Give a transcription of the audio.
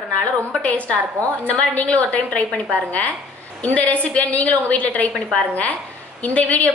ரொம்ப டேஸ்ட்டாக இருக்கும். இந்த மாதிரி நீங்களும் ஒரு டைம் ட்ரை பண்ணி பாருங்கள். இந்த ரெசிபியை நீங்களும் உங்கள் வீட்டில் ட்ரை பண்ணி பாருங்கள். இந்த வீடியோ.